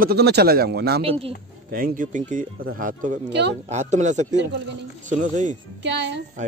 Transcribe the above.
बता तो मैं चला जाऊंगा। नाम तो Pinky. Thank you Pinky. अरे हाथ तो मिला सकती हूँ। सुनो सही। क्या है?